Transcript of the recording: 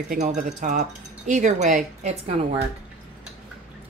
Over the top. Either way, it's going to work.